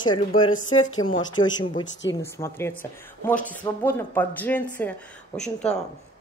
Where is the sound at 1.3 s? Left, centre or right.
Centre.